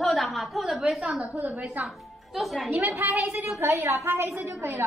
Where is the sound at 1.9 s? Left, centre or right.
Centre.